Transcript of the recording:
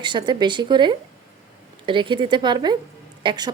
একসাথে বেশি করে রেখে দিতে পারবে। এক।